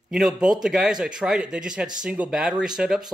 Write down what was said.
You know, both the guys I tried it, they just had single battery setups.